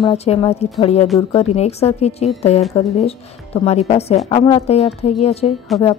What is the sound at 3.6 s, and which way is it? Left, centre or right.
Speech, left.